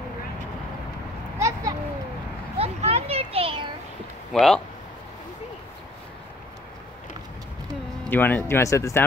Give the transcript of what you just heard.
What's under there? Well, do you want to set this down?